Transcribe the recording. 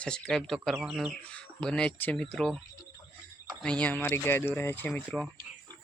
Subscribe તો કરવાનું બને જ છે મિત્રો. અહીંયા અમારી ગાય દોરાય છે મિત્રો.